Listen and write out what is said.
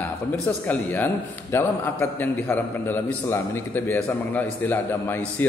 Nah, pemirsa sekalian, dalam akad yang diharamkan dalam Islam ini kita biasa mengenal istilah ada maisir.